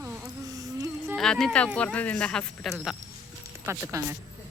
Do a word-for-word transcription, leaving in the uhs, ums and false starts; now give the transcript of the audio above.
அனிதா பிறந்தது இந்த ஹாஸ்பிட்டல் தான், பார்த்துக்கோங்க.